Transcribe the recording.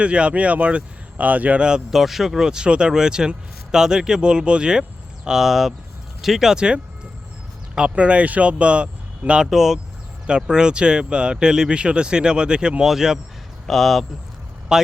যে আমি আমার যারা দর্শক শ্রোতা রয়েছেন তাদেরকে বলবো যে ঠিক আছে, আপনারা এসব নাটক, তারপরে হচ্ছে টেলিভিশনে সিনেমা দেখে মজা।